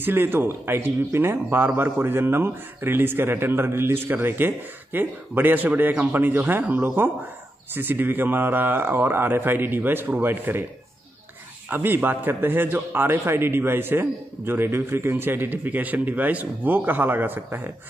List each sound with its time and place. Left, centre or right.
0.0 s a man's voice: right
11.7 s a man's voice: right